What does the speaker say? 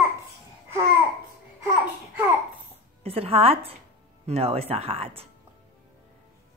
Hot, hot, hot. Is it hot? No, it's not hot.